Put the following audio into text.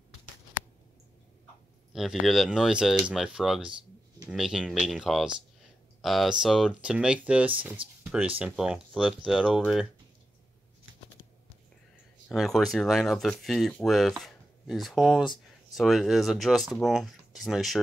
And if you hear that noise, that is my frogs making mating calls. So to make this, it's pretty simple. Flip that over. And then of course you line up the feet with these holes so it is adjustable. Just make sure